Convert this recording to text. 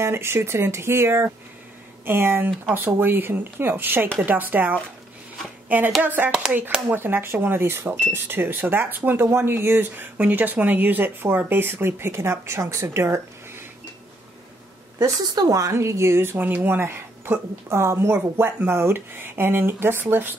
And it shoots it into here, and also where you can, you know, shake the dust out. And it does actually come with an extra one of these filters too. So that's the one you use when you just want to use it for basically picking up chunks of dirt. This is the one you use when you want to put more of a wet mode, and then this lifts